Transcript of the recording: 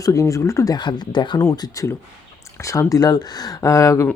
জিনিসগুলো একটু দেখানো উচিত ছিল। শান্তিলাল।